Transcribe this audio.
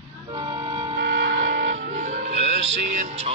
Percy and Tom.